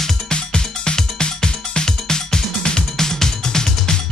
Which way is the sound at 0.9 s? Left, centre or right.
Centre.